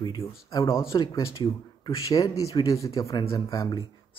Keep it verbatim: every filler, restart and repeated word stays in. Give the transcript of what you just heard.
Videos. I would also request you to share these videos with your friends and family.